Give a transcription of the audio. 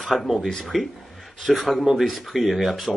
Fragment d'esprit. Ce fragment d'esprit est réabsorbé.